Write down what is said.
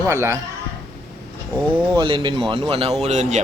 วดเหรอ โอ้วาเลนเป็นหมอนวดนะ โอ้เดินเหยียบ